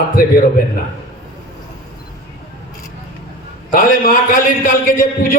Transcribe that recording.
রাত্রে বেরোবেন না। তাহলে মা কালীর কালকে যে পুজো।